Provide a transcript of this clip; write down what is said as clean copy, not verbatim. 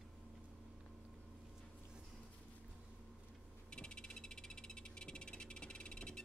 (no speech)